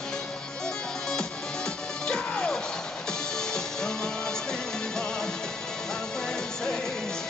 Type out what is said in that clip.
Go! Lost in thought, I've been.